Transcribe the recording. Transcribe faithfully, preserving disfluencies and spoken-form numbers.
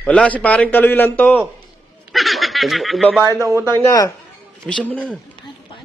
Wala, si paring Kaloy lang to. Nagbabayad ng utang niya. Bisa mo na.